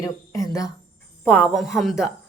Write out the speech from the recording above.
എന്താ? പാവം ഹംദ.